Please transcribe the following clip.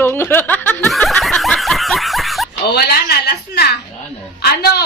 Oh, wala na. Last na. Wala na. Ano?